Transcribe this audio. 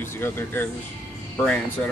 Use the other airless brands that